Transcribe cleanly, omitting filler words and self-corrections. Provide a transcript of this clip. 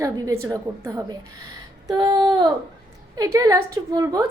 বিবেচনা করতে হবে। তো এটাই লাস্ট বলবো।